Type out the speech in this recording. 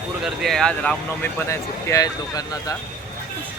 भरपूर गर्दी आहे आज. रामनवमी पण आहे, सुट्टी आहेत लोकांना आता.